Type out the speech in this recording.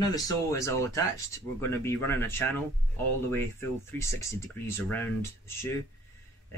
Now the sole is all attached, we're going to be running a channel all the way full 360 degrees around the shoe.